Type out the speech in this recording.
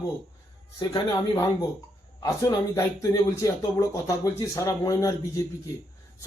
সেখানে আমি ভাঙবো। আসুন, আমি দায়িত্ব নিয়ে বলছি, এত বড় কথা বলছি সারা ময়নার বিজেপিকে।